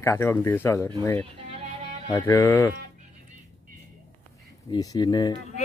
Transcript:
Kasih wong desa, Lur. Aduh. Isine.